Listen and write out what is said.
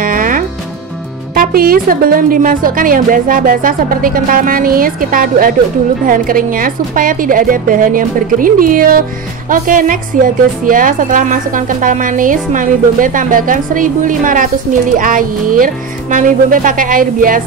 Tapi sebelum dimasukkan yang basah-basah seperti kental manis, kita aduk-aduk dulu bahan keringnya supaya tidak ada bahan yang bergerindil. Oke, next ya guys ya. Setelah masukkan kental manis, Mami Bombay tambahkan 1500 ml air. Mami Bombay pakai air biasa.